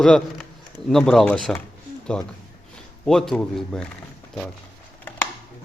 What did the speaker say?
Вже набралося. Так. От візьми. Так.